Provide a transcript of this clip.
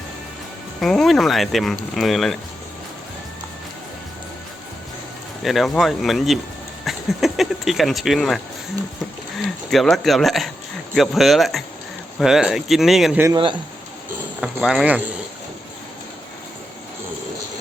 โอ้ยน้ำลายเต็มมือแล้วเนี่ย เดี๋ยวพ่อเหมือนหยิบ ที่กันชื้นมา เกือบแล้วเกือบแล้วเกือบเผลอแล้วเผลอกินนี่กันชื้นมาแล้ว เอาวางไว้ก่อน